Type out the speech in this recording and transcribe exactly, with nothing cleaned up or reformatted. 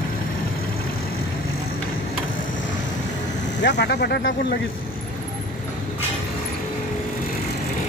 या फटाफटा टाकून लगेच.